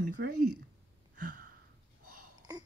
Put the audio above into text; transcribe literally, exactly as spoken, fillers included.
Great.